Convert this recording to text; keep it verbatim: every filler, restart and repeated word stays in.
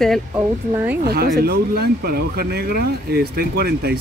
El outline, ¿no? Ajá, el outline para hoja negra está en cuarenta y